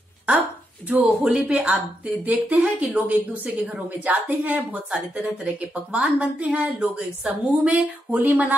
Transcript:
अब जो होली पे आप देखते हैं कि लोग एक दूसरे के घरों में जाते हैं, बहुत सारे तरह तरह के पकवान बनते हैं, लोग एक समूह में होली मना।